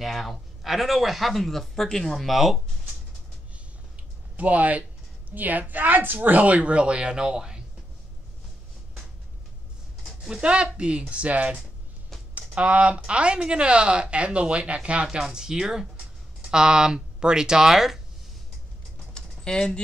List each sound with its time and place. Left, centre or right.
0.0 s speech: centre
4.4 s a woman's voice: right
10.0 s speech: centre
19.1 s typing: centre